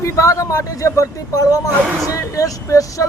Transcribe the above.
વિભાગ માટે જે ભરતી પાડવામાં આવી છે એ સ્પેશિયલ.